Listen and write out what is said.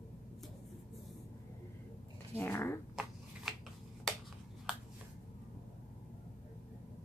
There.